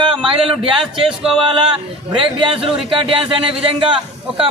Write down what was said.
మహిళలు డ్యాన్స్ చేసుకోవాలా, బ్రేక్ డ్యాన్సులు, రికార్డ్ డ్యాన్స్ అనే విధంగా ఒక.